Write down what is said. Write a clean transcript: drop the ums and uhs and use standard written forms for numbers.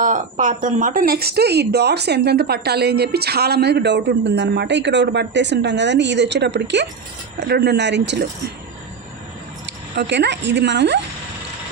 Part అనమాట. Next ఈ dots ఎంతెంత పట్టాలి అని చెప్పి చాలామందికి డౌట్ ఉంటుందన్నమాట. ఇక్కడ ఒకటి పట్టేసి ఉంటాం కదండి, ఇది వచ్చేటప్పటికి 2.5 ఇంచులు. ఓకేనా? ఇది మనము